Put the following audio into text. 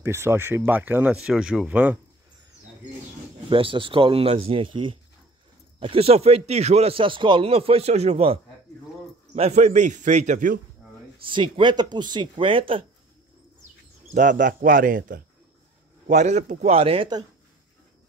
Pessoal, achei bacana, seu Gilvan. Com essas colunazinhas aqui. Aqui só foi de tijolo essas colunas, foi, seu Gilvan? É tijolo. Mas foi bem feita, viu? 50 por 50 dá 40. 40 por 40.